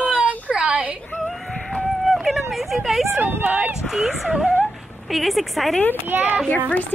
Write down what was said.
I'm crying. I'm gonna miss you guys so much, Jisoo. Are you guys excited? Yeah. Your first